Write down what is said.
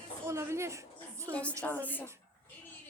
Olabilir. Sonuç Destansı. olabilir.